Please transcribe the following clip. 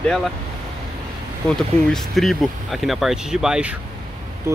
Dela. Conta com um estribo aqui na parte de baixo.